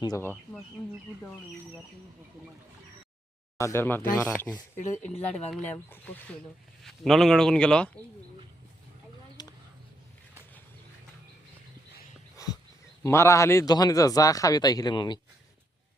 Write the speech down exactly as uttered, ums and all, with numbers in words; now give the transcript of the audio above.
যাব। দেড় মার দুই মার আসনি। এটা লাড়ি ভাঙলাম, খুব কষ্ট হলো। নলঙ্গন কোন গেল? মারা হালি দোকানে যা খাবি তাই খেলাম আমি।